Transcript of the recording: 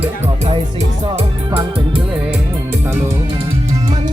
ก็ไปสีซอฟังเป็นเพลงตะลุง มัน